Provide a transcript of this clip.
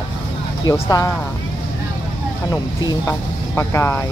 เกี๊ยวซ่า ขนมจีนปลากาย